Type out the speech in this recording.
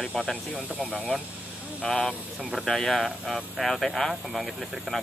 Potensi untuk membangun sumber daya PLTA, pembangkit listrik tenaga.